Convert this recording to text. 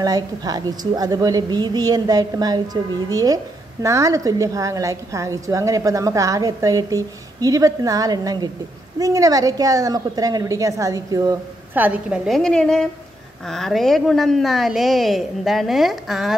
ഭാഗിച്ചു. അതുപോലെ വീതിയെ എന്തായിട്ട് ഭാഗിച്ചു? വീതിയെ 4 തുല്യ ഭാഗങ്ങളാക്കി ഭാഗിച്ചു. അങ്ങനെ ഇപ്പോൾ നമുക്ക് ആകെ എത്ര കിട്ടി? 24 എണ്ണം കിട്ടി. ഇതിങ്ങനെ വരയ്ക്കാതെ നമുക്ക് ഉത്തരം കണ്ടുപിടിക്കാൻ സാധിക്കുമോ? സാധിക്കുമല്ലോ. എങ്ങനെയാണ്? 6 ഗുണം 4 എന്താണ്? 6.